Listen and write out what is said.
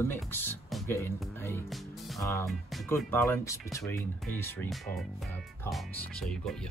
The mix of getting a good balance between these three parts. So you've got your